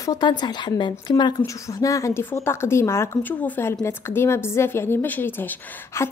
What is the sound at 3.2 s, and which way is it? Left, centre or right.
Speech, centre.